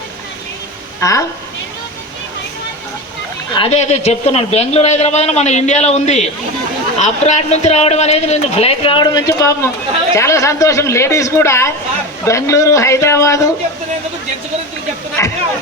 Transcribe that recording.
అదే చెప్తున్నాను, బెంగళూరు హైదరాబాద్ మన ఇండియాలో ఉంది. అబ్రాడ్ నుంచి రావడం అనేది, నేను ఫ్లైట్ రావడం నుంచి పాపం చాలా సంతోషం. లేడీస్ కూడా బెంగళూరు హైదరాబాదు.